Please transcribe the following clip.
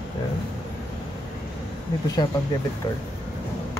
Ayan. Dito siya pag debit card.